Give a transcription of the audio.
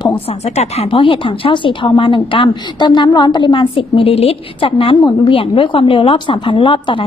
ผงสารสกัดฐานเพาะเห็ดถั่งเช่าสีทองมา 1 กรัม เติมน้ำร้อนปริมาณ 10 มิลลิลิตร จากนั้นหมุนเหวี่ยงด้วยความเร็วรอบ 3,000 รอบต่อนา